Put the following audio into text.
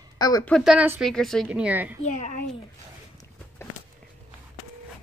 I would put that on speaker so you can hear it. Yeah, I am.